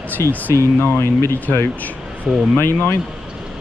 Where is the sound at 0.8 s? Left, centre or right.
Left.